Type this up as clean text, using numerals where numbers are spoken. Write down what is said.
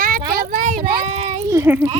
Bye bye.